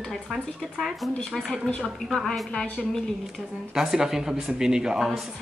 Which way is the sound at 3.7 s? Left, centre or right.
Centre.